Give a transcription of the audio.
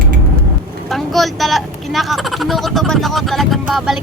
Tanggol, kinukutuban ako, talagang babalik.